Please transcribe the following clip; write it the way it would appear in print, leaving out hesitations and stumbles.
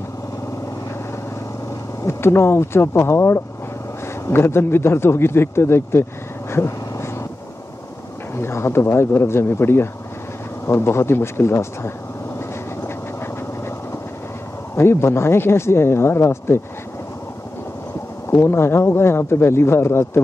इतना ऊंचा पहाड़, गर्दन भी दर्द होगी देखते देखते। यहाँ तो भाई बर्फ जमी पड़ी है और बहुत ही मुश्किल रास्ता है। भाई बनाए कैसे हैं यार रास्ते, कौन आया होगा यहाँ पे पहली बार रास्ते।